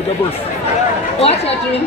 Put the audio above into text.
Wacha tu.